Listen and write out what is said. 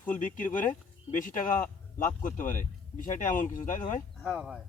ফুল বিক্রি করে বেশি টাকা লাভ করতে পারে। বিষয়টা এমন কিছু, তাই তো ভাই? হ্যাঁ ভাই।